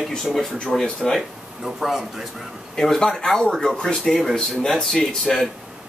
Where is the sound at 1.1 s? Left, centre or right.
Centre.